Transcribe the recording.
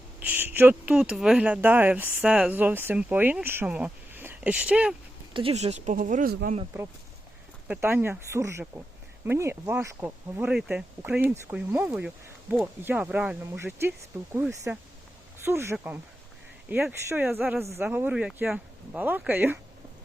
Що тут виглядає все зовсім по-іншому. І ще тоді вже поговорю з вами про питання суржику. Мені важко говорити українською мовою, бо я в реальному житті спілкуюся суржиком. І якщо я зараз заговорю, як я балакаю,